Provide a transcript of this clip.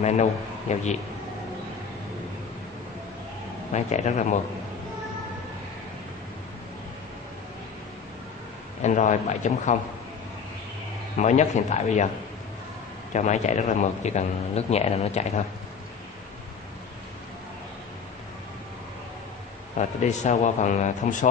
Menu giao diện, máy chạy rất là mượt. Android 7.0 mới nhất hiện tại bây giờ, cho máy chạy rất là mượt, chỉ cần lướt nhẹ là nó chạy thôi. Rồi tôi đi sơ qua phần thông số.